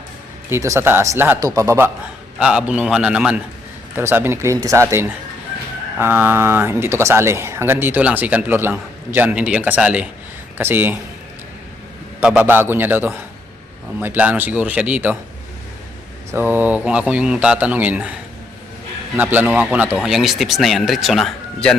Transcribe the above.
Dito sa taas, lahat to pababa. Aabunuhan na naman. Pero sabi ni kliyente sa atin, hindi to kasali. Hanggang dito lang, second floor lang. Diyan, hindi yan kasali. Kasi pababago niya daw to. May plano siguro siya dito. So, kung ako yung tatanungin, naplanuhan ko na to, yung steps na yan, diretso na. Diyan.